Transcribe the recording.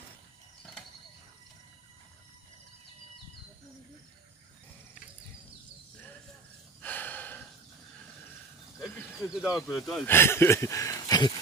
C'est lui qui faisait dans le peloton.